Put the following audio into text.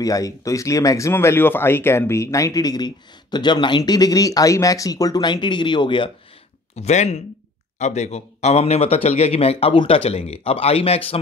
I, तो इसलिए maximum value of I can be 90 degree. तो जब 90 degree I max equal to 90 degree हो गया, व्हेन, अब देखो, अब हमने पता चल गया कि मैं अब उल्टा चलेंगे। अब I max.